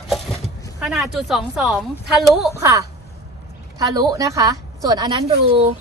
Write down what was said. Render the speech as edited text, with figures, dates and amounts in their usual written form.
ขนาด.22 ทะลุค่ะ ทะลุนะคะ ส่วนอันนั้นรู